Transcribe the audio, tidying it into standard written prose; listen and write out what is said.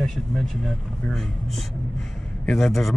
I should mention that to Barry. Yeah, there's a